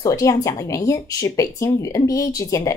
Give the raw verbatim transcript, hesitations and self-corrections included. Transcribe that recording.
所这样讲的原因是北京与 N B A 之间的。